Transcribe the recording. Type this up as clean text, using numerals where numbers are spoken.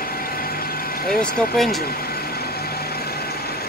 I stop engine.